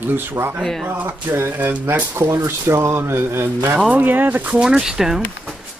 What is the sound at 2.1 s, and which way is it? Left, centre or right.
Speech, right.